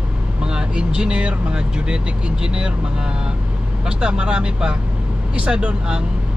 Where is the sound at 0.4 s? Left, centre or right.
Right.